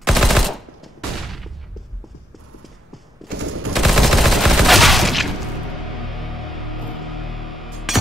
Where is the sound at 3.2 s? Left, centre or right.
Right.